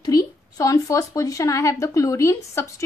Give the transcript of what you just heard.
3. So on first position I have the chlorine.